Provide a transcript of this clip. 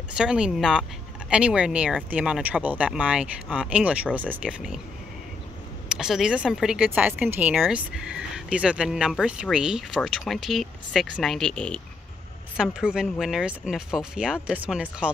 Certainly not anywhere near the amount of trouble that my English roses give me. So these are some pretty good sized containers. These are the number 3 for $26.98. Some Proven Winners Kniphofia. This one is called